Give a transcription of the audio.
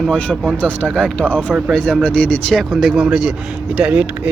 950 টাকা একটা অফার প্রাইসে আমরা দিয়ে দিচ্ছি। এখন দেখবো আমরা যে এটা রেড।